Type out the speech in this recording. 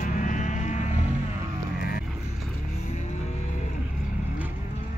(no speech)